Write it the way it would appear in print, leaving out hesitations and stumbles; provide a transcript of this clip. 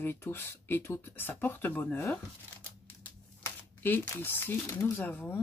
Tous et toutes, ça porte bonheur. Et ici, nous avons